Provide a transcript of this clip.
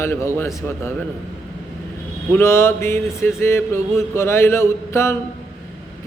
নাহলে ভগবানের সেবা তো হবে না। পুনঃ দিন শেষে প্রভুর করাইল উত্থান।